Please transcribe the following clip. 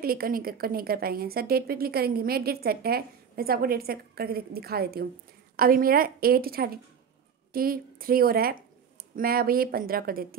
Click नहीं कर पाएंगे। सेट डेट पे क्लिक करेंगे, मेरा डेट सेट है, वैसे आपको डेट सेट करके दिखा देती हूँ। अभी मेरा 8:33 हो रहा है, मैं अभी ये 15 कर देती हूँ।